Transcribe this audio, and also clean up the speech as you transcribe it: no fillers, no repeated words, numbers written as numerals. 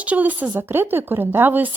Закритою кореневою.